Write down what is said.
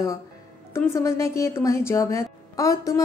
हो। तुम समझना कि ये तुम्हारी जॉब है और तुम।